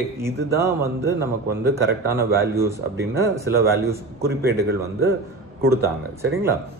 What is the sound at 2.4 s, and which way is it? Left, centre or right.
Speech, centre.